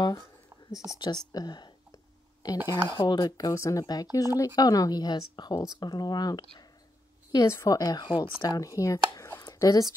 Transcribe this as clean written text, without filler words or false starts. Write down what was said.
This is just an air hole that goes in the back usually. Oh no, he has holes all around. He has 4 air holes down here. That is